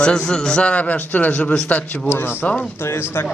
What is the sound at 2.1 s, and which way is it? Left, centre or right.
Speech, left.